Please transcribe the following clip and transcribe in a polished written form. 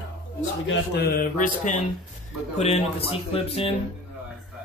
So we got the wrist pin put in with the C-clips in.